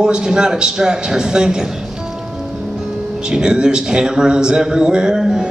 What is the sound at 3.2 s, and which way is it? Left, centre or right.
Speech, centre.